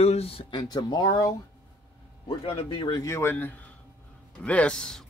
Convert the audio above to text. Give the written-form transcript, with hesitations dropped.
And tomorrow we're going to be reviewing this.